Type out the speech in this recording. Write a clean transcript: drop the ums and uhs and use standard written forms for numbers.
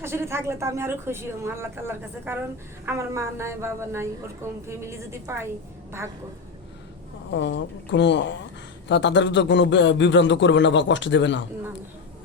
শাশুড়ি থাকলে তো আমি আরো খুশি হব আল্লাহ তাআলার কাছে, কারণ আমার মা নাই বাবা নাই, ওরকম ফ্যামিলি যদি পাই ভাগ্য। কোনো তাদের তো কোনো বিভ্রান্ত করবে না বা কষ্ট দেবে না। না না।